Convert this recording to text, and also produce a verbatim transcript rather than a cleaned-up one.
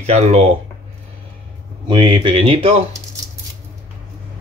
Picarlo muy pequeñito.